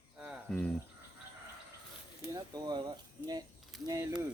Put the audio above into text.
Nyei lui.